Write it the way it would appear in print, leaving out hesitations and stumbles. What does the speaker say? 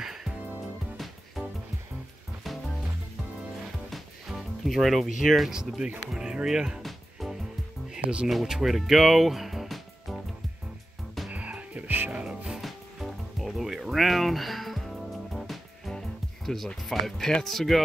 Comes right over here into the Bighorn area. He doesn't know which way to go. Get a shot of all the way around. There's like 5 paths to go.